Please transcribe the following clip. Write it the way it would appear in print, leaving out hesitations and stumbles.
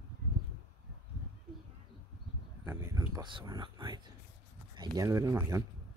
Remélem passzolnak majd. Egyelőre nagyon.